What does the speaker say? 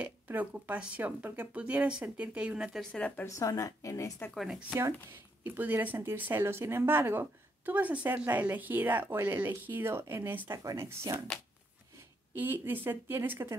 Preocupación, porque pudieras sentir que hay una tercera persona en esta conexión y pudieras sentir celos. Sin embargo, tú vas a ser la elegida o el elegido en esta conexión. Y dice, tienes que tener